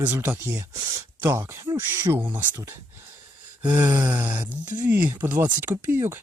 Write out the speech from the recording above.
Результат є. Так, ну що у нас тут? Дві по 20 копійок.